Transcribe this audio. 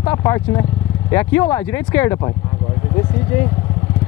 Outra parte, né? É aqui ou lá? Direita ou esquerda, pai? Agora você decide, hein?